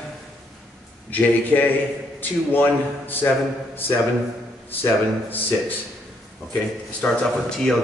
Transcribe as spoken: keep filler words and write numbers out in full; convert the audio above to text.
J K two one seven seven seven six. Okay, it starts off with T L.